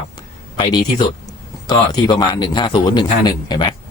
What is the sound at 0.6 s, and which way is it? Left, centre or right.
Speech, centre.